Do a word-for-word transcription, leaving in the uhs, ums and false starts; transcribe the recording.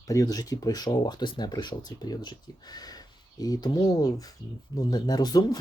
період в житті пройшов, а хтось не пройшов цей період в житті. І тому, ну, нерозумно.